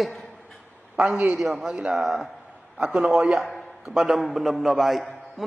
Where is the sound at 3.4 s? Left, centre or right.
Centre.